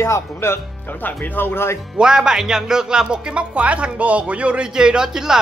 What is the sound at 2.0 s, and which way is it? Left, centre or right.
Speech, centre.